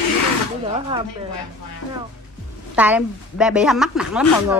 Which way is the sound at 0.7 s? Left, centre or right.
Centre.